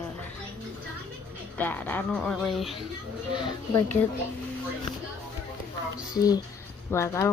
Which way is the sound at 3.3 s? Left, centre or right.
Centre.